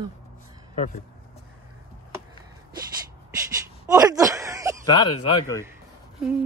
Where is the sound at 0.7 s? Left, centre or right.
Left.